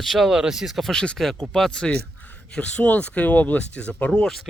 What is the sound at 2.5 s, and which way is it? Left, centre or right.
Speech, left.